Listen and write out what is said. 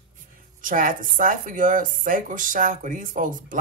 Tried to cipher your sacral chakra. These folks